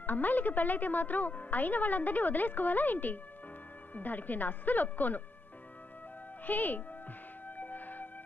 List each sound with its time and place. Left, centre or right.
0.0 s a woman's voice: left
6.4 s speech: left
7.4 s music: left